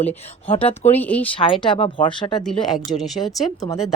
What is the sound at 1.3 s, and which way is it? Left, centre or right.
Speech, centre.